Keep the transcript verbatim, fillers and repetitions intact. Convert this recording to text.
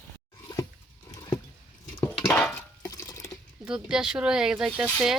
দুধ দেওয়া শুরু হয়ে যাইতেছে।